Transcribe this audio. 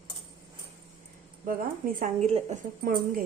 बघा, मी सांगितलं असं मळून घ्यायचं.